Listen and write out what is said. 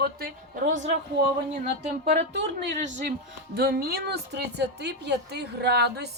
Розраховані на температурний режим до мінус 35 градусів.